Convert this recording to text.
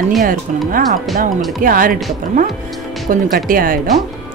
தண்ணியாக இருக்கணுங்க. அப்போ தான் உங்களுக்கு ஆறிட்டுக்கு அப்புறமா கொஞ்சம் கட்டியாக ஆகிடும்.